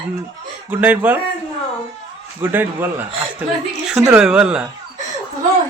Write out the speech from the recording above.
Good night বল, good night বল না, আসতে সুন্দরভাবে বল না।